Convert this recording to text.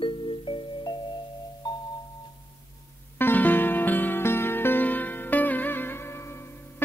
(no speech)